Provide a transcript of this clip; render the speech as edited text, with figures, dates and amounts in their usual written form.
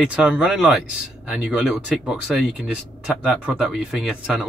Daytime running lights, and you've got a little tick box there. You can just tap that, prod that with your finger to turn it